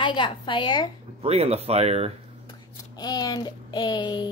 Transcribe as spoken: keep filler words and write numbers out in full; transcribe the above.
I got fire. Bring in the fire. And a.